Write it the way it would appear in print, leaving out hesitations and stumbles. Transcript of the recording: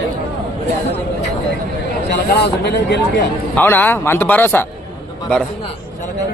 అవునా? అంత భరోసా.